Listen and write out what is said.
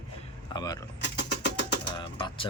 আবার বাচ্চা।